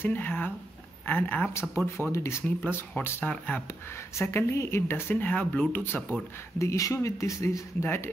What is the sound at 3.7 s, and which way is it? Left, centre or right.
Speech, left.